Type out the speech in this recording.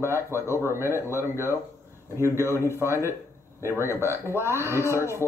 Back for like over a minute and let him go, and he would go and he'd find it, and he'd bring it back. Wow. And he'd search for